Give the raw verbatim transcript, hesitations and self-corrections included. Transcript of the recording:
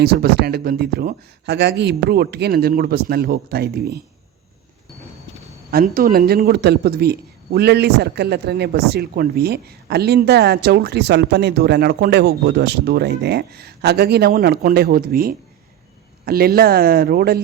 Mysuru bus ಸ್ಟ್ಯಾಂಡಿಗೆ ಬಂದಿದ್ದರು. ಹಾಗಾಗಿ ಇಬ್ಬರು ಒಟ್ಟಿಗೆ ನಂಜನಗೂಡು ಬಸ್ನಲ್ಲಿ ಹೋಗ್ತಾ ಇದ್ದೀವಿ. ಅಂತೂ ನಂಜನಗೂಡು ತಲುಪಿದ್ವಿ. ಹುಲ್ಲಳ್ಳಿ ಸರ್ಕಲ್ ಹತ್ರನೇ ಬಸ್ ಇಳ್ಕೊಂಡ್ವಿ. ಅಲ್ಲಿಂದ ಚೌಲ್ಟ್ರಿ ಸ್ವಲ್ಪನೇ ದೂರ, ನಡ್ಕೊಂಡೇ ಹೋಗ್ಬೋದು, ಅಷ್ಟು ದೂರ ಇದೆ. ಹಾಗಾಗಿ ನಾವು ನಡ್ಕೊಂಡೇ ಹೋದ್ವಿ. ಅಲ್ಲೆಲ್ಲ ರೋಡಲ್ಲಿ.